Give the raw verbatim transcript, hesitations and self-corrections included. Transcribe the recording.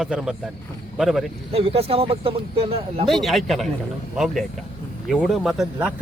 हजार मतदान आहे. बरोबर आहे. नाही, विकास कामं फक्त मग त्यांना नाही नाही, ऐका ना, ऐका ना माऊली, ऐका. एवढं मत लाख.